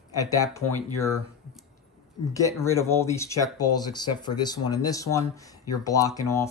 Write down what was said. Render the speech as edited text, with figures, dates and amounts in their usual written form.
At that point, you're getting rid of all these check balls except for this one and this one. You're blocking off.